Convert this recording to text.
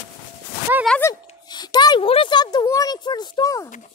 Hey, that's a... Daddy, what is that the warning for the storm?